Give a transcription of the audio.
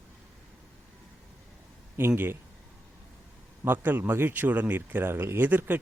இங்கே மக்கள் மகிழ்ச்சியுடன் இருக்கிறார்கள். எதிர்க்கட்சி.